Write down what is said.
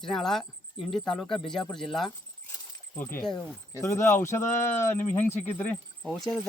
ಚಿನಾಳ, ಇಂಡಿ ತಾಲೂಕು, ಬಿಜಾಪುರ ಜಿಲ್ಲಾ. Okay sir, ಇದು ಔಷಧ ನಿಮ್ಗೆ ಹೆಂಗೆ ಸಿಕ್ಕಿತ್ರಿ? ಔಷಧ.